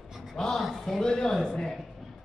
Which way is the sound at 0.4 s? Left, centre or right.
Centre.